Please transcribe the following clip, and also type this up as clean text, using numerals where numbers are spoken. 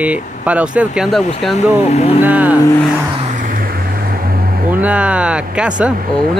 Para usted que anda buscando una casa o una